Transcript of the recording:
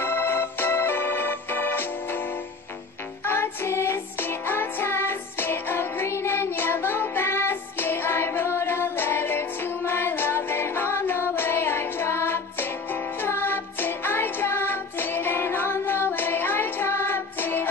A tisket, a tasket, a green and yellow basket. I wrote a letter to my love, and on the way I dropped it, dropped it, I dropped it, and on the way I dropped it.